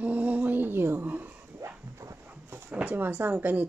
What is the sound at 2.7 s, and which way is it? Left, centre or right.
Speech, right.